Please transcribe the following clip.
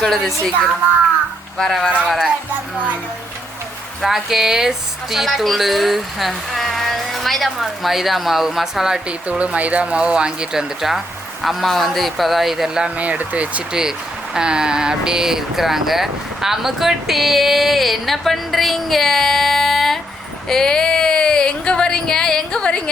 கழுது சீக்கிரம் வர வர வர. ராகேஷ் டீ தூள், மைதா மாவு. மைதா மாவு, மசாலா டீ தூள், மைதா மாவு வாங்கிட்டு வந்துட்டான். அம்மா வந்து இப்போ தான் இதெல்லாமே எடுத்து வச்சுட்டு அப்படியே இருக்கிறாங்க. அம்முக்குட்டி என்ன பண்ணுறீங்க? ஏ எங்கே வரீங்க, எங்கே வரீங்க?